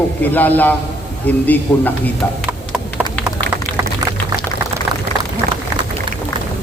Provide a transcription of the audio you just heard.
Kilala, hindi ko nakita.